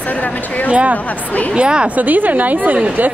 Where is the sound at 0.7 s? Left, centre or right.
Right.